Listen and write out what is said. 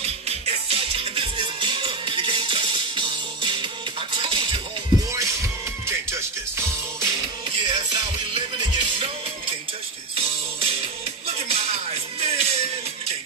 As such, and this is a beat you can't touch. I told you, homeboy, you can't touch this. Yeah, that's how we living, and you know you can't touch this. Look in my eyes, man. You can't.